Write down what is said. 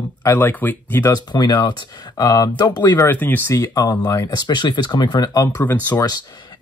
I like what he does point out. Don't believe everything you see online, especially if it's coming from an unproven source.